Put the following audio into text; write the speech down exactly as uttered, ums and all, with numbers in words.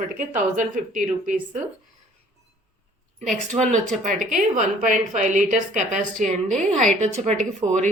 Thousand fifty rupees. Next one వచ్చేపాటికి one point five litres capacity అండి. Height వచ్చేపాటికి four.